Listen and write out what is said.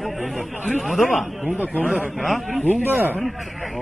གོང་ད། གོང་ད་པ། གོང་ད་གོང་ད། གོང་ད།